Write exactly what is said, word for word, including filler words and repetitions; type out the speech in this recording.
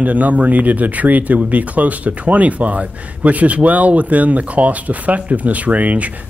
A number needed to treat that would be close to twenty-five, which is well within the cost-effectiveness range.